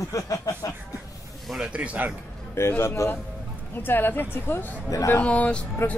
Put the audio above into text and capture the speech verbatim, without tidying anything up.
Bueno, de Trisark. Exacto. Pues nada. Muchas gracias, chicos. Nos De nada. vemos próximamente.